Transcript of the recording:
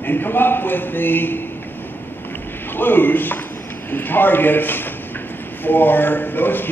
And come up with the clues and targets for those.